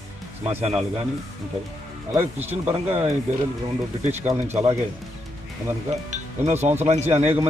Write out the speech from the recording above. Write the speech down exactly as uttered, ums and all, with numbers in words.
శ్మశానాలు కానీ ఉంటాయి. అలాగే క్రిస్టియన్ పరంగా ఈ బేరియల్ గ్రౌండ్ బ్రిటిష్ కాలం నుంచి అలాగే కనుక ఎన్నో సంవత్సరాల నుంచి అనేక మంది.